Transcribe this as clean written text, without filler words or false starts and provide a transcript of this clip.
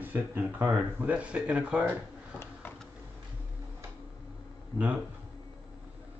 Fit in a card. Would that fit in a card? Nope.